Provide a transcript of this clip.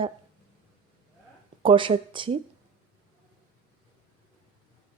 কষাচ্ছি।